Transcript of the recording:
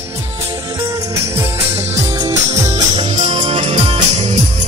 (no speech)